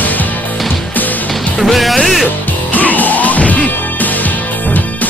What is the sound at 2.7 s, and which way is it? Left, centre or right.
Music, left.